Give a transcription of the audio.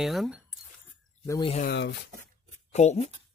And then we have Colton.